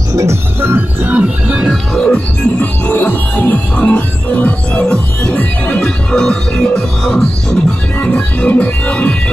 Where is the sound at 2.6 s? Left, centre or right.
Left.